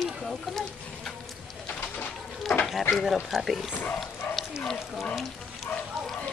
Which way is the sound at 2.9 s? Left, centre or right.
Centre.